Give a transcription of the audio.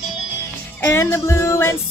And the blue and